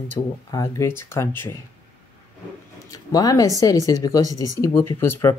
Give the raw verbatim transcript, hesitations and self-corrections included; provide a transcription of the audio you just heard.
To our great country. Mohammed said it is because it is Igbo people's property.